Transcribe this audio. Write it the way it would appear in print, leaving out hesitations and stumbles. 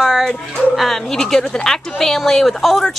He'd be good with an active family, with older